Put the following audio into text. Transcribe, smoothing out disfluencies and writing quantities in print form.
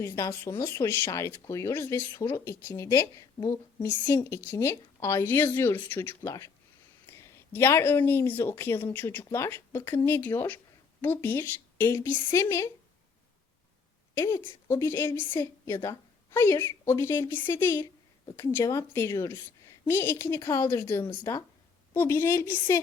Yüzden sonuna soru işareti koyuyoruz ve soru ekini de bu misin ekini ayrı yazıyoruz çocuklar. Diğer örneğimizi okuyalım çocuklar. Bakın ne diyor? Bu bir elbise mi? Evet, o bir elbise ya da hayır, o bir elbise değil. Bakın cevap veriyoruz. Mi ekini kaldırdığımızda bu bir elbise.